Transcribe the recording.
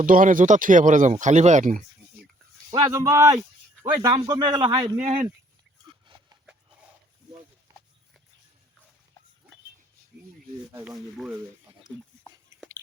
দোকানে জুতা থুয়ে পরে যাবো, খালি পায়ে আটমু। ওই আজম ভাই, ওই দাম কমে গেল, হাই নিয়ে হেন।